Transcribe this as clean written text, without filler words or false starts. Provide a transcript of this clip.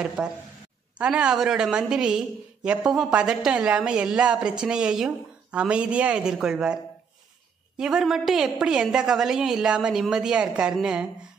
இருப்பார். ஆனால் அவரோட மந்திரி எப்பவும் பதட்டம் இல்லாமல் எல்லா பிரச்சனையையும் அமைதியாக எதிர்கொள்வார். இவர் மட்டும் எப்படி எந்த கவலையும் இல்லாமல் நிம்மதியாக இருக்காருன்னு.